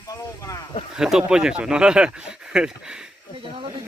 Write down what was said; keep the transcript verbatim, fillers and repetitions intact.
Tôi bao giờ nó.